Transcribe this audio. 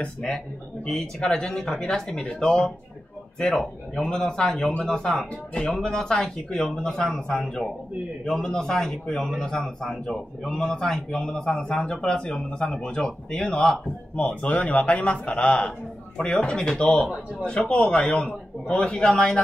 ですね。P1 から順に書き出してみると、0、4分の3、4分の3。で、4分の3引く4分の3の3乗。4分の3引く4分の3の3乗。4分の3引く4分の3の3乗プラス4分の3の5乗っていうのは、もう同様にわかりますから、これよく見ると、初項が4、公比がマイナ